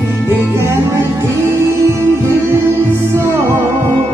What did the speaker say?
He can redeem his soul.